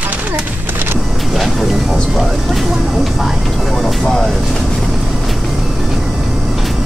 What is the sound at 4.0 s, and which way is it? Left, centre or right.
Speech, centre.